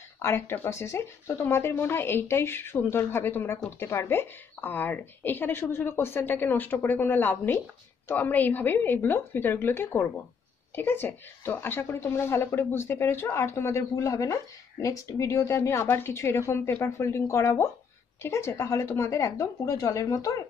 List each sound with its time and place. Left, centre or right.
0.2 s speech: left